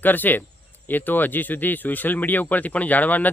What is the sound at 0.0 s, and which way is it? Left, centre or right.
Speech, left.